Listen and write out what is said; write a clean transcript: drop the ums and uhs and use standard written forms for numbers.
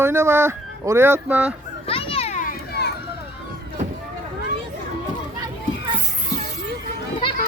Oynama. Oraya atma. Hayır.